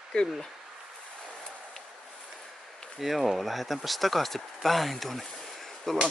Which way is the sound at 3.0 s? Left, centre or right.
Centre.